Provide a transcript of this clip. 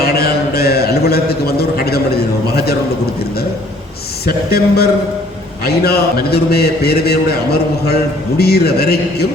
ஆணையாளருடைய அலுவலகத்துக்கு வந்து ஒரு கடிதம் எழுதினார், ஒரு மகஜர் ஒன்று கொடுத்திருந்தார். செப்டம்பர் ஐநா மனித உரிமை பேரவையுடைய அமர்வுகள் முடிகிற வரைக்கும்.